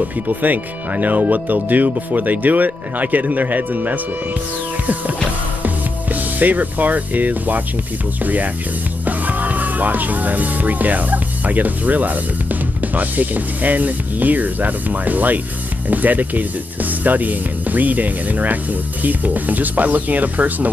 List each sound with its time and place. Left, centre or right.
0.4 s speech: right
6.4 s speech: right